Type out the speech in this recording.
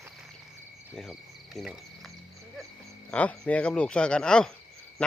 นี่ครับพี่น้อง เอาแม่กับลูกช่วยกันเอา